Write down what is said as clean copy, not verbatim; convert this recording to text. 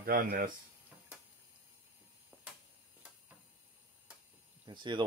Done this. You can see the